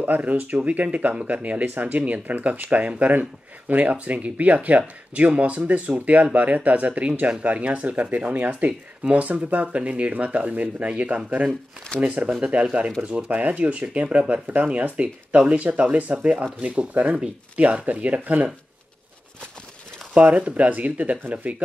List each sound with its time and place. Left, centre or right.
0.0 s speech: right
20.2 s speech: right